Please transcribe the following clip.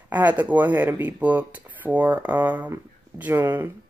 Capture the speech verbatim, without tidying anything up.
I had to go ahead and be booked for um, June.